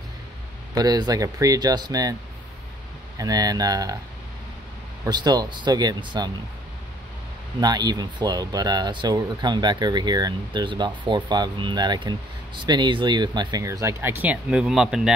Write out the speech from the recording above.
But it was like a pre-adjustment, and then we're still getting some not even flow, but so we're coming back over here, and there's about 4 or 5 of them that I can spin easily with my fingers. I can't move them up and down.